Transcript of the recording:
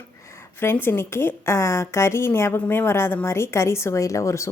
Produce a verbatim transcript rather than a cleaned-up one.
Friends, இன்றைக்கி கறி ஞாபகமே வராத மாதிரி கறி சுவையில் ஒரு.